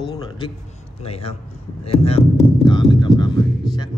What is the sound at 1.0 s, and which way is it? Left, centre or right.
Mantra, centre.